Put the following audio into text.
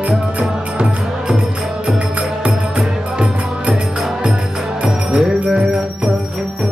Deve.